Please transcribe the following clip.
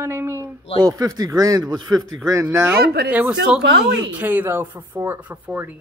What I mean? Like, well, 50 grand was 50 grand now. Yeah, but it's still It was sold in the UK though for 40.